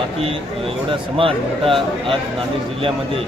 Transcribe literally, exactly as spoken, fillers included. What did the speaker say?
बाकी एवढा समाज मोठा आज नांदेड जिल्ह्यामध्ये.